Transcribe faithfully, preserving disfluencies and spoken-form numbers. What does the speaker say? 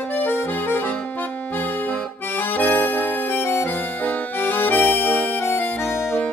(no speech)